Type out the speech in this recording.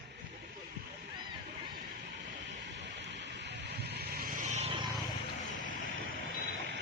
(no speech)